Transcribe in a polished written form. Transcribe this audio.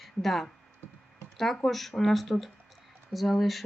Да. Також у нас тут залишилось.